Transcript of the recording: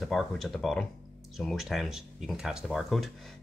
The barcode's at the bottom, so most times you can catch the barcode.